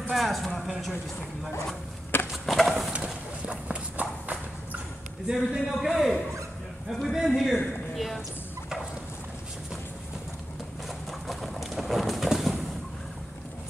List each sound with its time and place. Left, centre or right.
0.1 s speech: centre
2.3 s a sound: centre
2.9 s clip-clop: right
5.3 s speech: centre
11.1 s bird: centre